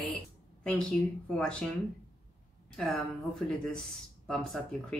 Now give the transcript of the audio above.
Thank you for watching. Hopefully this bumps up your